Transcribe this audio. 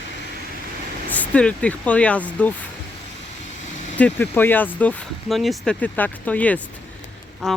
Styl tych pojazdów, typy pojazdów, no niestety tak to jest. A